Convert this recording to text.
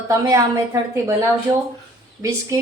તમે આ મેથડથી બનાવજો બિસ્કીટ.